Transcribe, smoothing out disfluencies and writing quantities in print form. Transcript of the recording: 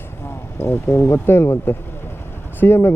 Okay, ನಿಮ್ಗೆ ಗೊತ್ತೇ ಇಲ್ವಂತೆ. CMA.